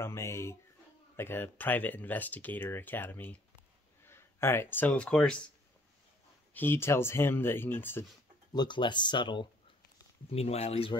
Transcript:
From a private investigator academy. All right, so of course he tells him that he needs to look less subtle. Meanwhile, he's wearing